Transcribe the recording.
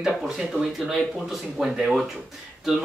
30%, 29.58. Entonces,